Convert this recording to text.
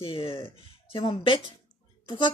C'est vraiment bête. Pourquoi?